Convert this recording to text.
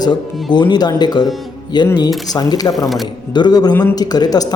गोनी दांडेकर यांनी सांगितल्याप्रमाणे दुर्गभ्रमंती करीत असताना.